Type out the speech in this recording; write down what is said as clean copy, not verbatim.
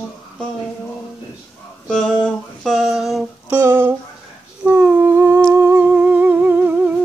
Ba, ba, ba.